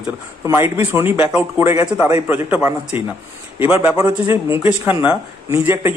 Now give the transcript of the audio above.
তো might be Sony back out করে গেছে, তারা এই প্রজেক্টটা বানাচ্ছেই না। এবার ব্যাপার হচ্ছে যে মুকেশ খান্না নিজে একটা